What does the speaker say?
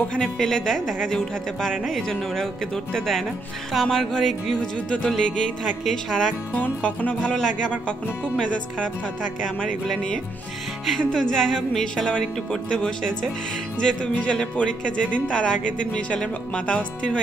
ওখানে ফেলে দেয়, দেখা যায় উঠাতে পারে না, এই জন্য ওরা ওকে ধরতে দেয় না। তো আমার ঘরে গৃহযুদ্ধ তো লেগেই থাকে সারাক্ষণ, কখনো ভালো লাগে আবার কখনো খুব মেজাজ খারাপ থাকে আমার এগুলো নিয়ে। তো যাই হোক, মিশাল আবার একটু পড়তে বসেছে, যেহেতু মিশালের পরীক্ষা যেদিন তার আগের দিন মিশালের মাথা অস্থির হয়ে।